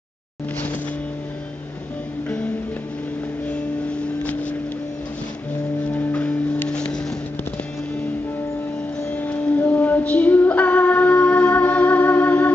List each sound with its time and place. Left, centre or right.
2.2 s music: left
4.2 s vehicle: left
5.9 s music: left
9.1 s music: left